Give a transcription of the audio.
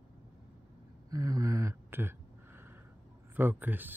I'm gonna have to focus.